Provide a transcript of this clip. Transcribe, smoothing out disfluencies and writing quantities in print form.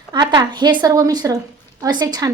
आता हे सर्व मिश्रण असे छान.